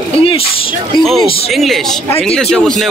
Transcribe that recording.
English. English. English जब उसने।